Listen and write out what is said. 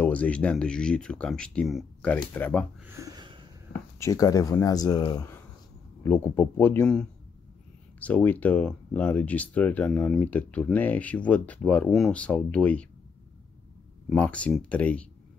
20 de ani de jiu-jitsu, cam știm care-i treaba. Cei care vânează locul pe podium se uită la înregistrări în anumite turnee și văd doar unul sau doi, maxim trei.